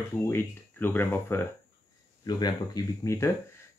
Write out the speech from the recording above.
28 kilogram per cubic meter.